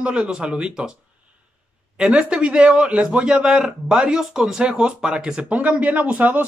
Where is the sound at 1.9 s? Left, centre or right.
Centre.